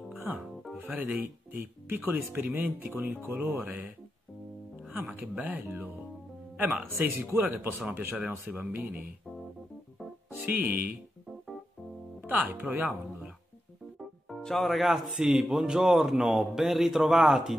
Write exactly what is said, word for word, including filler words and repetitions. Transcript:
Ah, vuoi fare dei, dei piccoli esperimenti con il colore? Ah, ma che bello! Eh, ma sei sicura che possano piacere ai nostri bambini? Sì? Dai, proviamo allora. Ciao ragazzi, buongiorno, ben ritrovati.